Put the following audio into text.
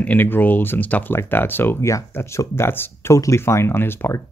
Integrals and stuff like that. So yeah, that's totally fine on his part.